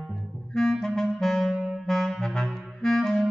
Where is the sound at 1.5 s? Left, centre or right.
Centre.